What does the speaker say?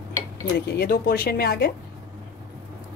ये देखिए, ये दो पोर्शन में आ गए।